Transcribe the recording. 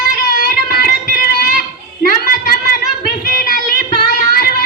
ಏನು ಮಾಡುತ್ತಿರುವೆ? ನಮ್ಮ ತಮ್ಮನು ಬಿಸಿಲಿನಲ್ಲಿ ಬಾಯಾರುವ.